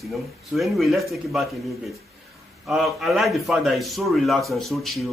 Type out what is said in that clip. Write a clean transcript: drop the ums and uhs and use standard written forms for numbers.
You know. So anyway, let's take it back a little bit. I like the fact that it's so relaxed and so chill.